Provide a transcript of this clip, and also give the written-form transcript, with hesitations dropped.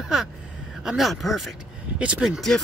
I'm not perfect. It's been difficult.